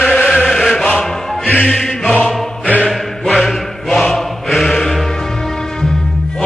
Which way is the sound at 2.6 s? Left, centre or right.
Left.